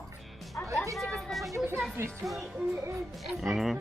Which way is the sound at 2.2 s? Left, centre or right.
Centre.